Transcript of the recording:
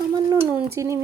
সামান্য নুন চিনি।